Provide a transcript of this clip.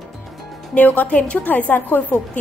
Nếu có thêm chút thời gian khôi phục thì